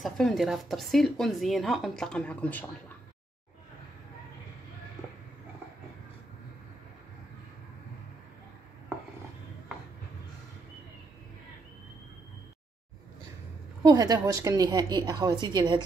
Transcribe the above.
صافي ونديرها في الطبسيل ونزينها ونتلاقى معكم ان شاء الله. وهذا هو الشكل النهائي اخواتي ديال هاد.